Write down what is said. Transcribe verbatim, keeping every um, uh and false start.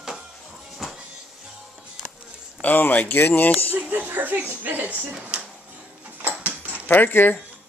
Oh my goodness. It's like the perfect fit. Parker.